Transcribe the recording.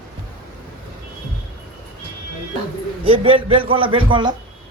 ए, belt, belt कोणाला, belt कोणाला?